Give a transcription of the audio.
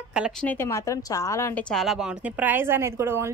Collection అయితే మాత్రం చాలా అంటే చాలా బాగుంటుంది. ప్రైస్ అనేది కూడా ఓన్లీ.